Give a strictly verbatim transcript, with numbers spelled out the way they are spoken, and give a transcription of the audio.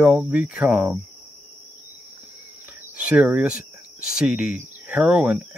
Don't become serious, seedy heroin.